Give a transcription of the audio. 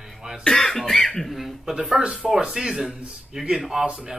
Why is it so slow? But the first 4 seasons, you're getting awesome.